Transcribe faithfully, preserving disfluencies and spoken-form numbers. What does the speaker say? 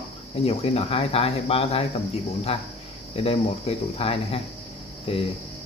Nhiều khi là hai thai hay ba thai, thậm chí bốn thai. Thì đây một cái túi thai này ha. Thì.